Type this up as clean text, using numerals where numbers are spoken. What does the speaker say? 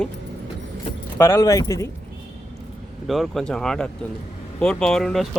Pearl white ఇది. Door కొంచెం hard వస్తుంది. Four power windows.